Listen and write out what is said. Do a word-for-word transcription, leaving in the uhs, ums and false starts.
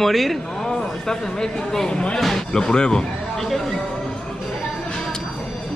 Morir? No, estás en México. Lo pruebo.